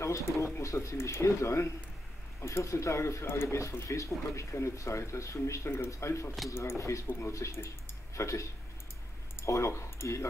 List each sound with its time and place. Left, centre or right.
0.0 s speech: left
7.1 s speech: left